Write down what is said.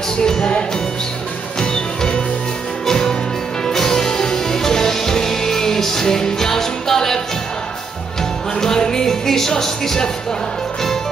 Ταξιδέψεις. Και μη σε νοιάζουν τα λεφτά, αν μ' αρνηθείς ως τις 7.